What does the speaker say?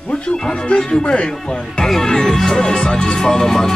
What's this you made? I'm like, I don't need a compass, I just follow my.